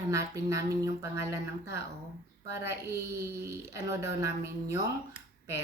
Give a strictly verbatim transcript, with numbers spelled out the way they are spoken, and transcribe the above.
Hanapin namin yung pangalan ng tao para i ano daw namin yung pera.